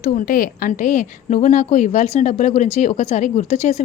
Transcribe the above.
ఉంటే, అంటే నువ్వు నాకు ఇవ్వాల్సిన డబ్బుల గురించి ఒకసారి గుర్తు చేసి.